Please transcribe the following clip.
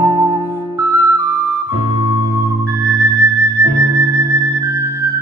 (no speech)